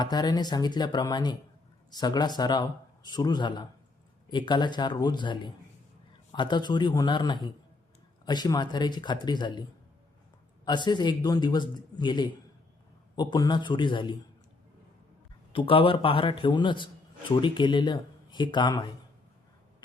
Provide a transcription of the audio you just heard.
म्हाताऱ्याने सांगितल्याप्रमाणे सगळा सराव सुरू झाला. एकाला चार रोज झाले. आता चोरी होणार नाही अशी म्हाताऱ्याची खात्री झाली. असेच एक दोन दिवस गेले व पुन्हा चोरी झाली. तुकावर पहारा ठेवूनच चोरी केलेलं हे काम आहे.